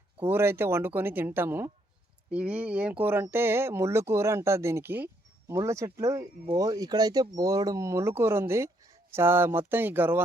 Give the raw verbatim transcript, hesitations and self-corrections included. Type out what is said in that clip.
కూర అయితే వండుకొని తింటాము. ఇవి ఏం కూర అంటే ముళ్ళు కూర అంటారు దీనికి. ముళ్ళ చెట్లు బో ఇక్కడైతే బోడు ముళ్ళు కూర ఉంది. చా మొత్తం ఈ గర్వ.